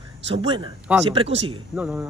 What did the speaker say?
Son buenas. Ah, no. Siempre consigue. No, no, no.